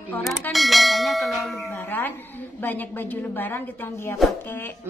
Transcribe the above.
Orang kan biasanya kalau Lebaran banyak baju Lebaran gitu yang dia pakai.